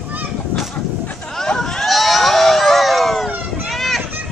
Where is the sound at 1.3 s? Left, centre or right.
Centre.